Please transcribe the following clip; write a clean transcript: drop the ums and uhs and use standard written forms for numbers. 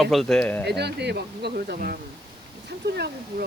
불러도 돼. 애들한테 막 누가 그러잖아. 삼촌이라고.